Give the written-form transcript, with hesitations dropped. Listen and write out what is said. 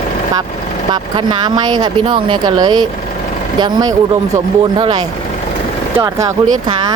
ปรับคะน้าไหมค่ะพี่น้องเนี่ยก็เลย ยังไม่อุดมสมบูรณ์เท่าไหร่ จอดค่ะคุณฤทธิ์ค่ะ